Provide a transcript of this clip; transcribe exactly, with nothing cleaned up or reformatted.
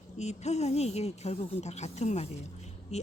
이 표현이 이게 결국은 다 같은 말이에요. 이.